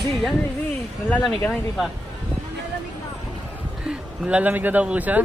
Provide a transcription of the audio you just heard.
Di, yan, di. Nalalamig ka na, hindi pa? Nalalamig na ako. Nalalamig na daw po siya.